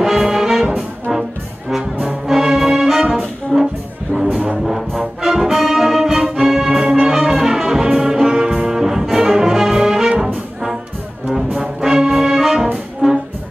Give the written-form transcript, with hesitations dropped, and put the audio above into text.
(no speech)